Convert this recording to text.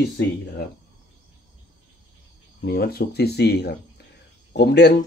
ที่ 4 นะครับ นี่วันศุกร์ที่ 4 ครับ กลมเด่น